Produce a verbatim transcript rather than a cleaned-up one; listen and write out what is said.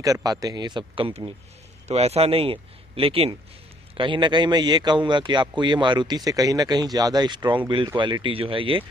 कर पाते हैं ये सब कंपनी, तो ऐसा नहीं है। लेकिन कहीं ना कहीं मैं ये कहूँगा कि आपको ये मारुति से कहीं ना कहीं ज़्यादा strong build quality जो है ये।